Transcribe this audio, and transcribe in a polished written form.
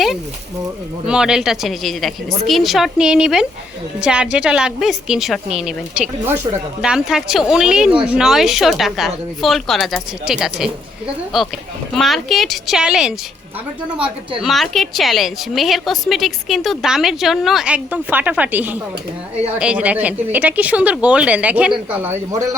মডেলটা চেঞ্জ, এই যে দেখেন, স্ক্রিনশট নিয়ে নেবেন, যার যেটা লাগবে স্ক্রিনশট নিয়ে নেবেন, ঠিক। 900 টাকা। দাম থাকছে অনলি 900 টাকা, ফোল্ড করা যাচ্ছে, ঠিক আছে। ঠিক আছে। ওকে, মার্কেট চ্যালেঞ্জ। দামের জন্য market challenge. Market challenge, Meher cosmetics কিন্তু দামের জন্য একদম ফাটাফাটি। হ্যাঁ, এই যে দেখেন, এটা কি সুন্দর গোল্ডেন, দেখেন। গোল্ডেন কালার, এই যে মডেল।